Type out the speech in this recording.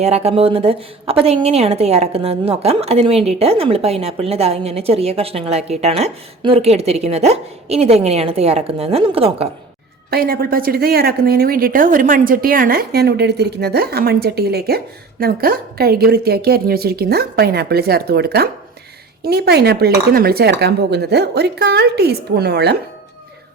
തയ്യാറാക്കാൻ പോകുന്നത്. അപ്പോൾ അതെങ്ങനെയാണ് തയ്യാറാക്കുന്നതെന്ന് നോക്കാം. അതിന് വേണ്ടിയിട്ട് നമ്മൾ പൈനാപ്പിളിനെ ഇതാ ഇങ്ങനെ ചെറിയ കഷ്ണങ്ങളാക്കിയിട്ടാണ് നുറുക്കിയെടുത്തിരിക്കുന്നത്. ഇനി ഇതെങ്ങനെയാണ് തയ്യാറാക്കുന്നതെന്ന് നമുക്ക് നോക്കാം. പൈനാപ്പിൾ പച്ചടി തയ്യാറാക്കുന്നതിന് വേണ്ടിയിട്ട് ഒരു മൺചട്ടിയാണ് ഞാനിവിടെ എടുത്തിരിക്കുന്നത്. ആ മൺചട്ടിയിലേക്ക് നമുക്ക് കഴുകി വൃത്തിയാക്കി അരിഞ്ഞു വെച്ചിരിക്കുന്ന പൈനാപ്പിൾ ചേർത്ത് കൊടുക്കാം. ഇനി പൈനാപ്പിളിലേക്ക് നമ്മൾ ചേർക്കാൻ പോകുന്നത് ഒരു 1/4 ടീസ്പൂണോളം